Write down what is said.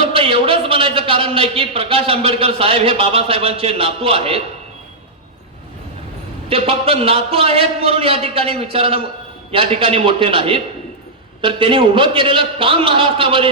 फक्त एवढंच म्हणायचं कारण नाही की प्रकाश आंबेडकर साहेब हे बाबासाहेबांचे नातू आहेत. ते फक्त नातू आहेत म्हणून या ठिकाणी विचारणं या ठिकाणी मोठे नाहीत, तर त्यांनी उभं केलेलं काम महाराष्ट्रामध्ये.